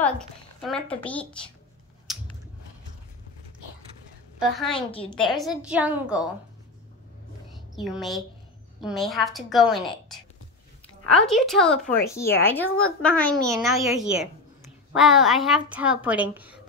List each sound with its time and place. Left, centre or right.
0.6 s a woman's voice: centre
2.1 s a sound: centre
4.4 s a woman's voice: centre
4.7 s a woman's voice: centre
5.1 s a woman's voice: centre
7.5 s a woman's voice: centre